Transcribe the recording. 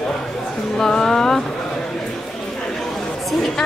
الله.